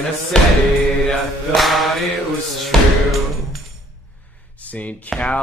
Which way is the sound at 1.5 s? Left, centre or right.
Centre.